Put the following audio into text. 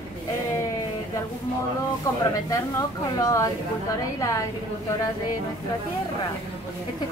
De algún modo comprometernos con los agricultores y las agricultoras de nuestra tierra. Este